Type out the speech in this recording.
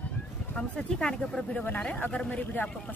हम सच्ची कहानी के ऊपर वीडियो बना रहे हैं। अगर मेरी वीडियो आपको